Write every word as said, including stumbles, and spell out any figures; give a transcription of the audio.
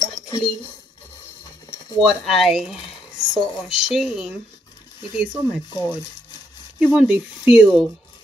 Exactly what I saw on Shein. It is, oh my god, even the feel.